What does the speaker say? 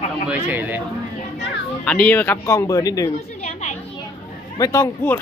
ต้องเบอร์เฉยเลย อันนี้นะครับกล้องเบลอร์นิดนึง ไม่ต้องพูด。